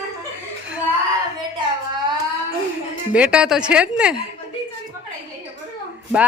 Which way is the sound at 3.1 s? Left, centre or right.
Centre.